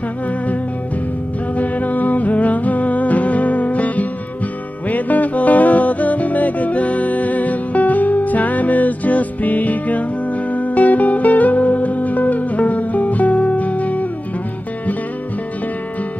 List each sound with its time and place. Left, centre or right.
1.6 s music: left